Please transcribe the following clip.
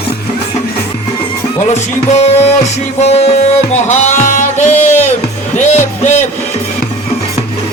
বলো শিব শিব মহাদেব, দেব দেব।